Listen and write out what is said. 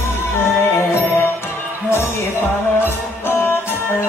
แรกให้ฟัง